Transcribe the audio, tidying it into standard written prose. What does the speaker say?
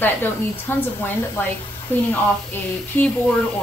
That don't need tons of wind, like cleaning off a keyboard or